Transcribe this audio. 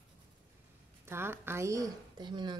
Tá? Aí, terminando.